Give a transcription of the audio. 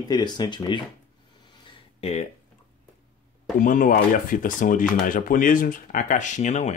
Interessante mesmo. O manual e a fita são originais japoneses, a caixinha não é.